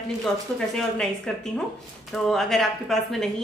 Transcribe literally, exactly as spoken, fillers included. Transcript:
अपनी क्लॉथ्स को कैसे ऑर्गेनाइज करती हूँ। तो अगर आपके पास में नहीं।